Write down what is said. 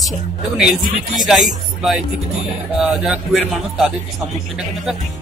দেখুন, LGBT rights বা LGBT যারা কুয়ের মানুষ তাদের যে সমস্যা, এটা কিন্তু একটা